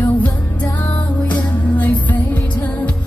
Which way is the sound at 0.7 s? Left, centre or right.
Left.